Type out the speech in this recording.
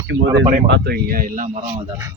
போது பார்த்து வைங்க, எல்லாம் மரம் இதாக இருக்கும்.